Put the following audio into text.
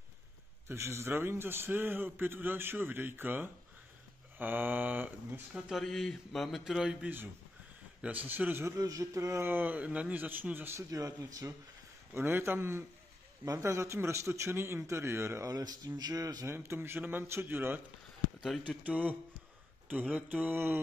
Takže zdravím zase opět u dalšího videjka a dneska tady máme teda Ibizu. Já jsem se rozhodl, že teda na ní začnu zase dělat něco. Ono je tam, mám tam zatím roztočený interiér, ale s tím, že vzhledem k tomu, že nemám co dělat, a tady tohleto.